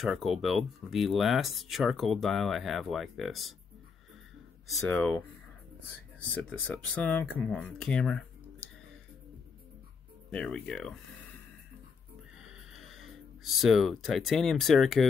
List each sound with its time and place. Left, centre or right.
0.0 s speech: centre
4.7 s speech: centre
6.3 s speech: centre
10.3 s speech: centre
12.4 s a sound: centre